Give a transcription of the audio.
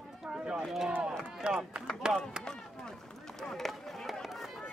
Good job. Good job. Good job.